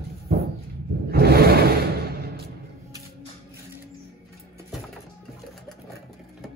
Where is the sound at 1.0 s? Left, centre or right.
Right.